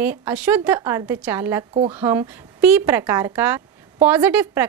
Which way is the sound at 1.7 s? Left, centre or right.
Right.